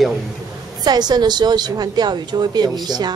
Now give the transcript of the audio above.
钓鱼。在生的时候喜欢钓鱼，就会变鱼虾。